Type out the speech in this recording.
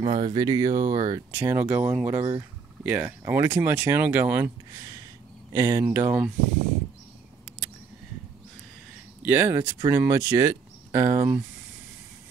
My video or channel going, whatever. Yeah, I want to keep my channel going, and yeah, that's pretty much it.